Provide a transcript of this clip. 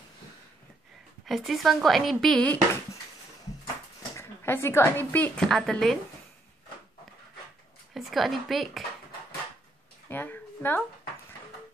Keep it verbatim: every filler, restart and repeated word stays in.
Has this one got any beak? Has it got any beak, Adeline? Has it got any beak? Yeah? No?